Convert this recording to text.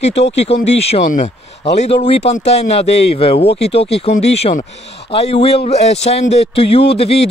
Walkie-talkie condition, a little whip antenna, Dave, walkie-talkie condition. I will send to you the video.